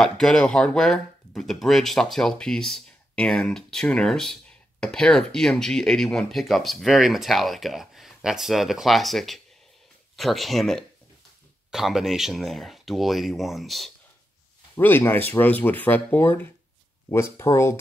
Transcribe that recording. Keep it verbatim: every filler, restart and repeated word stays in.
Got Gotoh hardware, the bridge, stop tailpiece, and tuners. A pair of E M G eighty-one pickups, very Metallica. That's uh, the classic Kirk Hammett combination there, dual eighty-ones. Really nice rosewood fretboard with pearl.